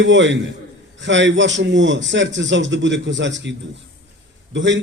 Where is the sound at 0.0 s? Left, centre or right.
Right.